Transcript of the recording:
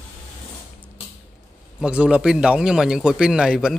Mặc dù là pin đóng nhưng mà những khối pin này vẫn